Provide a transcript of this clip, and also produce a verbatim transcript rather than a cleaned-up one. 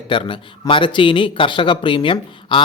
ഹെക്ടറിന്. മരച്ചീനി കർഷക പ്രീമിയം.